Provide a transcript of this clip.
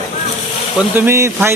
पण तुम्ही.